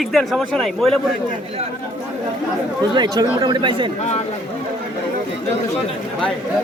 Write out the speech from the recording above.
দেন, সমস্যা নাই। মহিলা পুরুষ বুঝলে ছবি মোটামুটি পাইছেন।